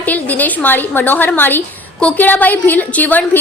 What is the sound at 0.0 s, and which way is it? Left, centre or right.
A woman's voice, left.